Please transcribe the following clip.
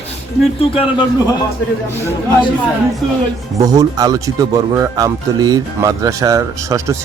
মৃত্যু কারাদণ্ড হয়। বহুল আলোচিত বরগুনার আমতলীর মাদ্রাসার ষষ্ঠ।